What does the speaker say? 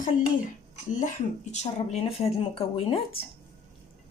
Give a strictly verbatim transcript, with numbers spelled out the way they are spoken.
نخليه اللحم يتشرب لينا في هاد المكونات.